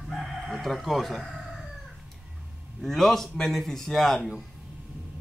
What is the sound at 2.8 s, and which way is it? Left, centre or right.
A man's voice, centre.